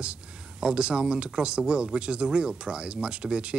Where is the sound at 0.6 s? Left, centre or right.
Right.